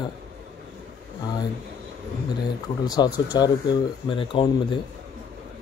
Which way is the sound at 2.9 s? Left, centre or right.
Centre.